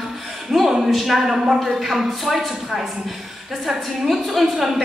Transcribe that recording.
Nur um dem Schneider Mottelkamp Zeug zu preisen. Das hat sie nur zu unserem